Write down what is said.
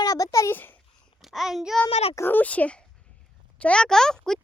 હમણાં બતાવીશ. આ જો અમારા ઘઉં છે, જોયા ઘઉં?